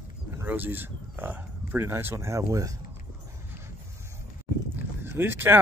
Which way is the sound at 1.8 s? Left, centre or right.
Right.